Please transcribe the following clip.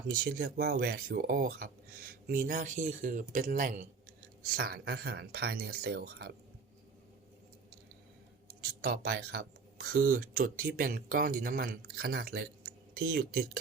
มีชื่อเรียกว่าแวคิวโอครับ มีหน้าที่คือเป็นแหล่งสารอาหารภายในเซลล์ครับ จุดต่อไปครับ คือจุดที่เป็นก้อนดินน้ำมันขนาดเล็กที่อยู่ติด